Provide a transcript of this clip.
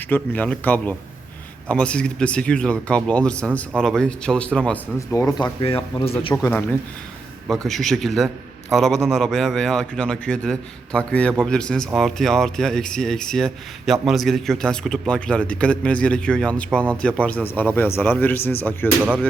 3-4 milyarlık kablo. Ama siz gidip de 800 liralık kablo alırsanız arabayı çalıştıramazsınız. Doğru takviye yapmanız da çok önemli. Bakın şu şekilde arabadan arabaya veya aküden aküye de takviye yapabilirsiniz. Artıya artıya, eksiye eksiye yapmanız gerekiyor. Ters kutuplu akülerde dikkat etmeniz gerekiyor. Yanlış bağlantı yaparsanız arabaya zarar verirsiniz, aküye zarar verirsiniz.